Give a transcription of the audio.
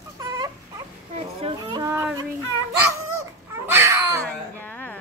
I'm so sorry.